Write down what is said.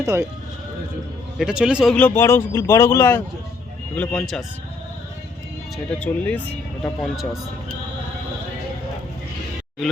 তো এটা 40, ওইগুলো বড় বড়গুলো, এগুলো 50। আচ্ছা, এটা 40, এটা 50। এগুলো।